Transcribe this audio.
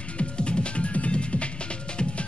(no speech)